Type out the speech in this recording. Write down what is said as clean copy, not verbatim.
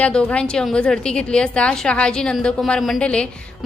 या दोघांची अंगझडती घेतली असता शहाजी नंदकुमार मंडले.